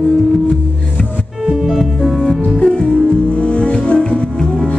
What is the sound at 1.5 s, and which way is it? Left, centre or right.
Music, centre.